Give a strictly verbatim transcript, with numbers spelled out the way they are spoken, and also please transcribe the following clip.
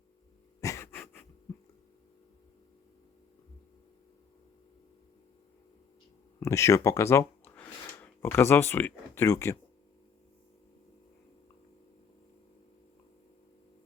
Ну що, показав? Показав свої трюки.